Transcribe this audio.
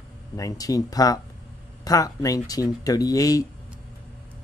19 pop, pop, 1938.